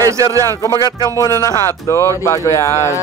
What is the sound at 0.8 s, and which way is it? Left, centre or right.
Speech, left.